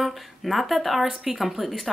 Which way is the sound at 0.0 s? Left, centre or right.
Centre.